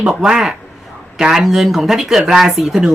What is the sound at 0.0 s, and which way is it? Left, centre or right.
Speech, centre.